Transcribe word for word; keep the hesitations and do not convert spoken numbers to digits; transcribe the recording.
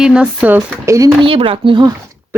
Nasıl? Elini niye bırakmıyor?